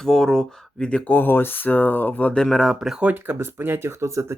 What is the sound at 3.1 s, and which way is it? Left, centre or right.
Speech, right.